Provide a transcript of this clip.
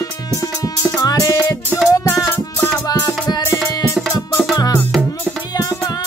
अरे जोगा बाबा करें तप वहाँ मुखिया।